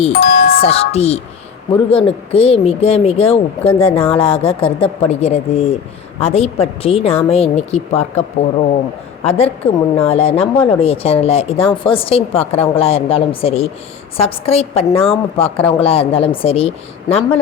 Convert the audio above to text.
சஷ்டி முருகனுக்கு மிக மிக உகந்த நாளாக கருதப்படுகிறது. அதை பற்றி நாம் இன்னைக்கு பார்க்க போகிறோம். அதற்கு முன்னால் நம்மளுடைய சேனலை இதான் ஃபர்ஸ்ட் டைம் பார்க்குறவங்களா இருந்தாலும் சரி, சப்ஸ்கிரைப் பண்ணாமல் பார்க்குறவங்களா இருந்தாலும் சரி, நம்மள.